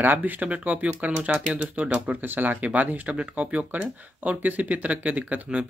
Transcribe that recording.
आप भी इस टैबलेट का उपयोग करना चाहते हैं दोस्तों, डॉक्टर के सलाह के बाद ही इस टैबलेट का उपयोग करें और किसी भी तरह की दिक्कत होने।